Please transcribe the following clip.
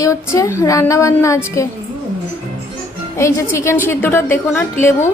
এই হচ্ছে রান্না বান্না আজকে। এই যে চিকেন সিদ্ধটা দেখো না, লেবু।